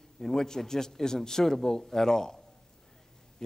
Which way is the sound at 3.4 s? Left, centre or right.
Centre.